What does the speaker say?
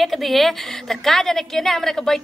फेंक दिए त का जाने केने हमरा के बैठ।